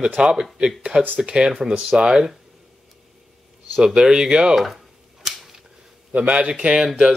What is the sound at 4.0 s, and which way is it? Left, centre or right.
Speech, centre.